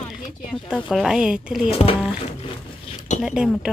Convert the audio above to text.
Tao có lại thế liệu à lấy đây một.